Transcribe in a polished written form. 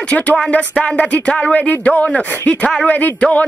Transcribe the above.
You to understand that it already done. It already done.